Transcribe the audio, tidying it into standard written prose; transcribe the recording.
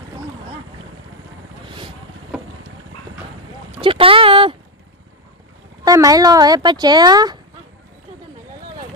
Chứ cá ơi. Tay máy lo em bắt chế á.